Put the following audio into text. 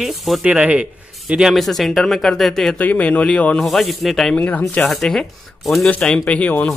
होती रहे। यदि हम इसे सेंटर में कर देते हैं तो ये मैनुअली ऑन होगा, जितने टाइमिंग हम चाहते हैं ओनली उस टाइम पे ही ऑन।